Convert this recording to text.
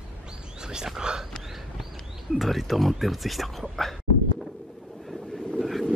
そうしたか。鳥と思って写したこう。